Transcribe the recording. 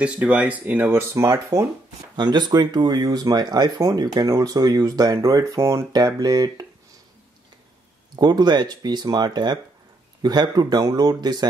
This device in our smartphone. I'm just going to use my iPhone. You can also use the Android phone, tablet. Go to the HP Smart app. You have to download this.